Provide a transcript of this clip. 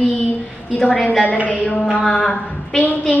Dito ko rin lalagay yung mga painting.